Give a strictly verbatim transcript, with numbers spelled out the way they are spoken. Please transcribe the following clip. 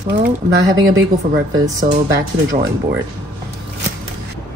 Well, I'm not having a bagel for breakfast, so back to the drawing board.